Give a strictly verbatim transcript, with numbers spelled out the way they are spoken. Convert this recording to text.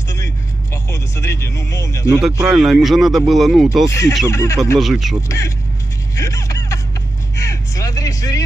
Штаны, походу, смотрите, ну молния. да? Ну так правильно, им уже надо было, ну, утолстить, чтобы подложить что-то. Смотри, ширина.